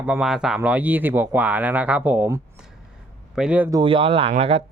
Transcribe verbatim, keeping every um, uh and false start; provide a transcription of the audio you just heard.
ประมาณ สามร้อยยี่สิบ กว่าๆแล้วนะครับผม ไปเลือกดูย้อนหลังแล้วก็